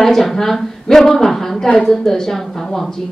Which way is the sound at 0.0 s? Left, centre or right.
Centre.